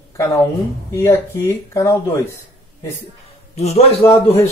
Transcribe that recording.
Canal 1 e aqui canal 2. Dos dois lados do